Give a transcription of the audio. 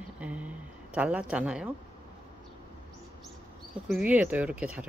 잘랐잖아요. 그 위에도 이렇게 잘.